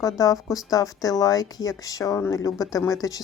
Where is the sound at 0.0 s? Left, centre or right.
Centre.